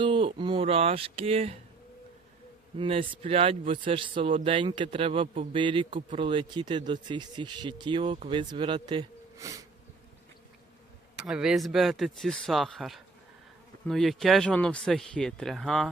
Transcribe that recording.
Мурашки не сплять, бо це ж солоденьке, треба по берегу пролетіти до цих всіх щитівок, визбирати ці сахар. Ну яке ж воно все хитре, га?